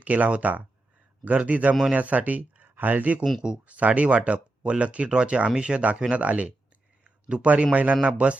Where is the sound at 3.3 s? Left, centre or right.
Centre.